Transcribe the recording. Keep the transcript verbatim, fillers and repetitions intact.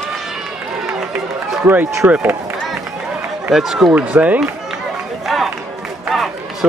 Great triple. That scored Zhang. So